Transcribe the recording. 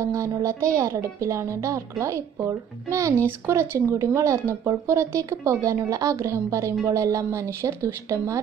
തുടങ്ങാനുള്ള തയ്യാറെടുപ്പിലാണ് ഡ്രാക്കുള ഇപ്പോൾ. മാനീസ് കുറച്ചും കൂടി വളർന്നപ്പോൾ പുറത്തേക്ക് പോകാനുള്ള ആഗ്രഹം പറയുമ്പോഴെല്ലാം മനുഷ്യർ ദുഷ്ടന്മാർ.